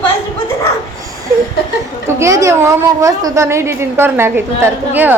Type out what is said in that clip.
તું કે દે, હું અમુક વસ્તુ તને એડિટિંગ કરી નાખી. તું તાર તું કે.